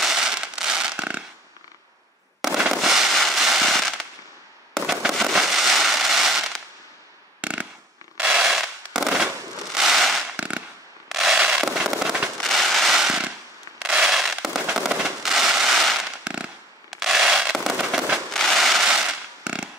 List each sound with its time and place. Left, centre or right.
0.0 s fireworks: centre
2.7 s fireworks: centre
5.1 s fireworks: centre
7.4 s fireworks: centre
8.2 s a sound: centre
9.8 s fireworks: centre
10.3 s firecracker: centre
11.1 s fireworks: centre
18.3 s a sound: centre